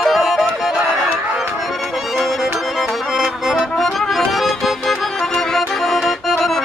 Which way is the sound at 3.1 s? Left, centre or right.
Centre.